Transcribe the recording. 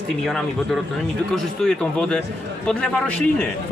Tymi jonami wodorotlenowymi wykorzystuje tą wodę, podlewa rośliny.